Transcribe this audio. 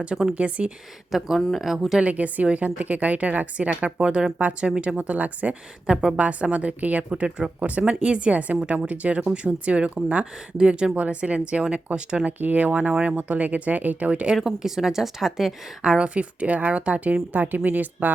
যখন গেছি তখন হোটেলে গেছি, ওইখান থেকে গাড়িটা রাখছি, রাখার পর ধরেন 5-6 মিনিটের মতো লাগছে। তারপর বাস আমাদেরকে এয়ারপোর্টে ড্রপ করছে। মানে ইজি আছে মোটামুটি, যেরকম শুনছি ওইরকম না। দু একজন বলেছিলেন যে অনেক কষ্ট নাকি, 1 আওয়ারের মতো লেগে যায়, এইটা ওইটা, এরকম কিছু না। জাস্ট হাতে আরও 50, আরও 30 মিনিটস বা।